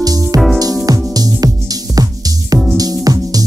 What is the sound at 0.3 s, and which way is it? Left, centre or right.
Music, right.